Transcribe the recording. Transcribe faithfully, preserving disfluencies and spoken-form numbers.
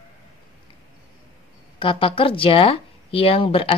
Kata kerja yang berasal